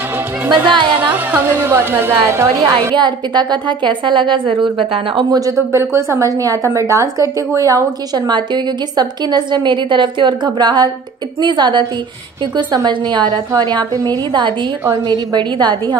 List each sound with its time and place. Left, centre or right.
0.7 s a woman's voice: right
0.9 s music: right
1.4 s a woman's voice: right
3.0 s a woman's voice: right
5.7 s a woman's voice: right
8.3 s a woman's voice: right
14.0 s a woman's voice: right